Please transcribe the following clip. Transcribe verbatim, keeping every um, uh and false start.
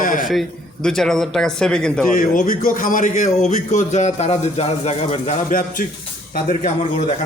অবশ্যই দু চার হাজার টাকা সেভে কিনতে পারবে। অভিজ্ঞ খামারিকে, অভিজ্ঞ যারা তারা যারা জাগাবেন, যারা ব্যবসায়িক তাদেরকে আমার গরু দেখা।